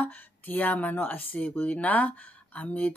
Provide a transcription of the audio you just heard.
dia manu ase koi kena ami.